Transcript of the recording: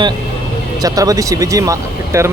Chhatrapati Shivaji.